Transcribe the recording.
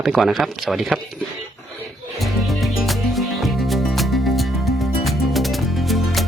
ไปก่อนนะครับ สวัสดีครับ